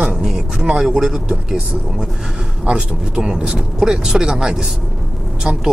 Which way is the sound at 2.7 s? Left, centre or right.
Centre.